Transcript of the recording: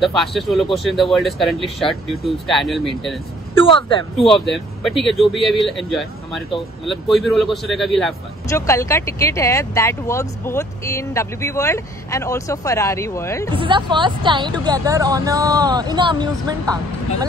The fastest roller coaster in the world is currently shut due to उसका annual maintenance. Two of them. Two of them. But ठीक है, जो भी है we'll enjoy. हमारे तो मतलब कोई भी रोलर कोस्टर रहेगा, we'll have fun. जो कल का टिकट है that works both in WB World and also Ferrari World. This is our first time together in amusement park. मतलब।